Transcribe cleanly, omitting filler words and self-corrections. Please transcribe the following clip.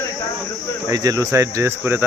এই যে লুসাই ড্রেস পরে।